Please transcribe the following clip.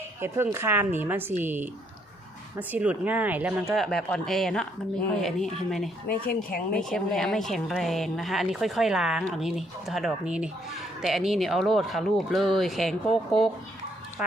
เห็ดผึ้งคามนี่มันสิหลุดง่าย แล้วมันก็แบบอ่อนแอเนาะ มันไม่ค่อยอันนี้เห็นไหมเนี่ย ไม่เข้มแข็ง ไม่เข้มแข็ง ไม่แข็งแรงนะคะ อันนี้ค่อยๆล้าง อันนี้นี่ ตัวดอกนี้นี่ แต่อันนี้นี่เอาโลดค่ะ ลูบเลย แข็งโป๊กโป๊ก